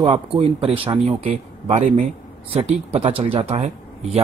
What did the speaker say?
तो आपको इन परेशानियों के बारे में सटीक पता चल जाता है। या।